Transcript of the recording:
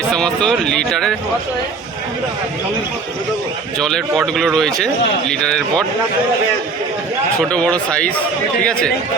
এই সমস্ত লিটারের জলের পটগুলো রয়েছে, লিটারের পট, ছোট বড় সাইজ, ঠিক আছে।